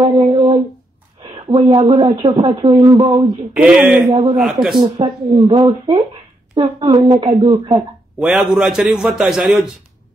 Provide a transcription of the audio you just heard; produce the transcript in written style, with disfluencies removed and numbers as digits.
Wayyaa gurraacha uffatu hin boo'u jettee, wayyaa gurraacha sun uffatu hin boo'use nama naqa duukaa. Wayaa gurraacha ni uffattaa isaanii hojii?